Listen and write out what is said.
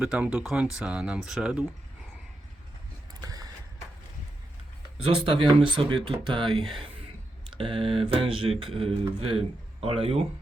Tam do końca nam wszedł. Zostawiamy sobie tutaj wężyk w oleju.